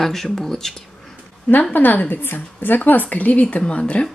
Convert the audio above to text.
Также булочки. Нам понадобится закваска Левита Мадре.